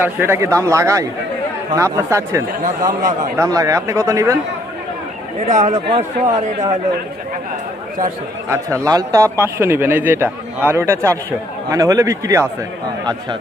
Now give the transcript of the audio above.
আর সেটা কি দাম লাগাই না আপনার চাচ্ছেন? না, দাম লাগায়। দাম লাগাই। আপনি কত নেবেন? এটা হলো 500 আর এটা হলো 400। আচ্ছা, লালটা 500 নেবেন, এই যে এটা, আর ওটা 400, মানে হলে বিক্রি আছে। আচ্ছা।